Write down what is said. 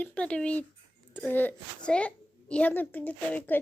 Привіт! Це я не пам'ятаю, яка.